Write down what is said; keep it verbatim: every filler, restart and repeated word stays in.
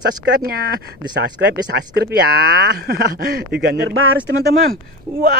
Subscribe-nya, di subscribe, di subscribe ya. Ikannya baris teman-teman. Wah.